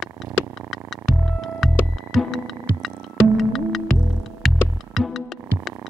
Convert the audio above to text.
(no speech)